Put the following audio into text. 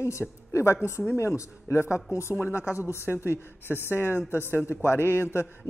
Ele vai consumir menos, ele vai ficar com consumo ali na casa dos 160, 140.